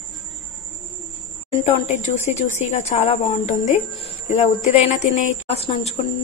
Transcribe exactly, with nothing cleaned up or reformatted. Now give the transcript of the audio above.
తింటూ ఉంటే జ్యూసీ జ్యూసీగా చాలా బాగుంటుంది. ఇలా ఉత్తిదైనా తినే సాస్ నంచుకుని.